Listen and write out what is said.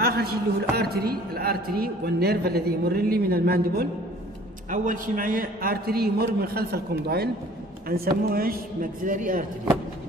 آخر شيء اللي هو ال artery وال nerve الذي يمر لي من ال mandible. أول شيء معي artery يمر من خلف ال condyle، هنسموه إيش؟ Maxillary artery.